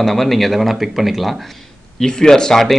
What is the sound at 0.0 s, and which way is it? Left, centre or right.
Speech, centre.